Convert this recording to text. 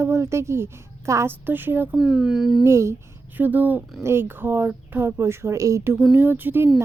বলতে কি, কাজ তো সেরকম নেই, শুধু এই ঘর ঠর পরিষ্কার, এইটুকুনিও যদি না।